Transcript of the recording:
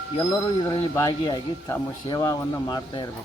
ಎಲ್ಲರೂ ಇದರಲ್ಲಿ ಭಾಗಿಯಾಗಿ ತಮ್ಮ ಸೇವಾವನ್ನು ಮಾಡ್ತಾ ಇರಬೇಕು.